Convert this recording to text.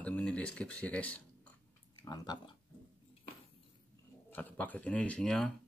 Ini deskripsi guys, mantap. Satu paket ini isinya.